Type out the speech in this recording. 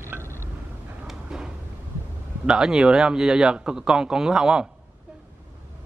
Đỡ nhiều đấy không? Giờ con ngứa họng không?